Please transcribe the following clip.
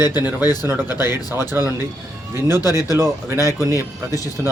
ఏదైతే నిర్వహిస్తున్నాడో గత 7 సంవత్సరాల నుండి వినూత్న రీతిలో వినాయకుడిని ప్రతిష్ఠిస్తున్నారు.